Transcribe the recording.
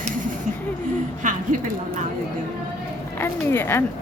หาที่เป็นลาวๆอย่างเดียว อันนี้อัน